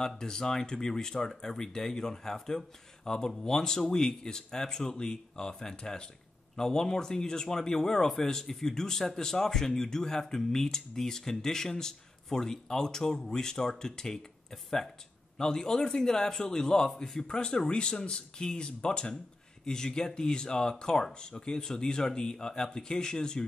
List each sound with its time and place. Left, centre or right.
0.0 s speech: centre
15.3 s speech: centre